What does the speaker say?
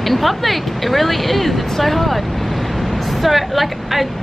In public. It really is. It's so hard. So like I